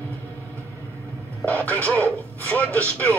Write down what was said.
Control, flood the spill.